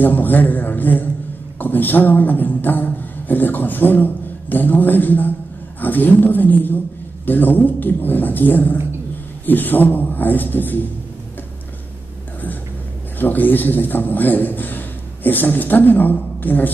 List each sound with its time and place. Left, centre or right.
0.0 s a man's voice: left
13.2 s a man's voice: left